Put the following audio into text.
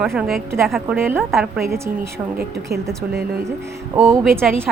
আমার সঙ্গে একটু দেখা করে এলো, তারপরে এই যে চিনির সঙ্গে একটু খেলতে চলে এলো। এই যে ও বেচারি।